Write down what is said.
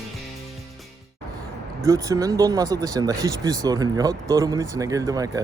Götümün donması dışında hiçbir sorun yok. Dorm'un içine geldim arkadaşlar.